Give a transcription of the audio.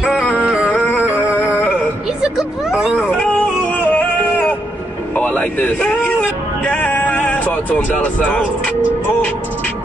He's a good boy. Oh, I like this. Yeah. Talk to him, dollar sign. Oh.